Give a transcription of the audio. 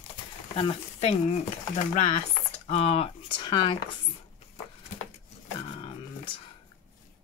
Then I think the rest are tags and